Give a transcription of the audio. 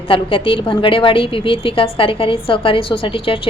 तालुक्यातील भनगडेवाडी विविध विकास कार्यकारी सहकारी सोसायटीच्या.